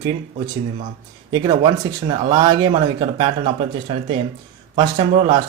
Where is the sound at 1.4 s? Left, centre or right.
Centre.